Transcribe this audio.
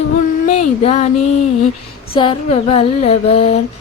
உண்மைதானே, சர்வ வல்லவர்.